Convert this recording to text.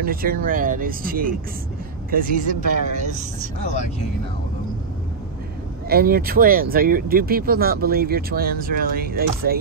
To turn red, his cheeks, because he's embarrassed. I like hanging out with him. And your twins, do people not believe you're twins, really? They say,